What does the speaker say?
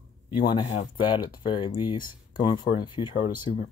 You want to have that at the very least. Going forward in the future, I would assume you're